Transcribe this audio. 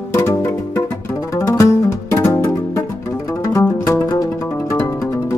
(no speech)